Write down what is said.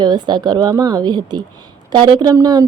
વ્યવસ્થા કરવામાં આવી હતી. કાર્યક્રમના